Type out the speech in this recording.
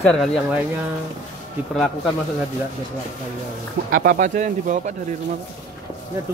Kali yang lainnya diperlakukan, masa saya tidak diperlakukan. Apa-apa aja yang dibawa, Pak, dari rumah, Pak? Ya.